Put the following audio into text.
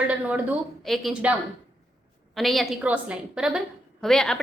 શોલ્ડરનું અડધું, 1 inch down અને અહીંયાથી ક્રોસ લાઇન, બરાબર? હવે આપણે.